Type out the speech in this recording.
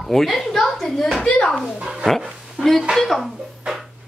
おい。え、だって塗ってたもん。え？塗ってたもん。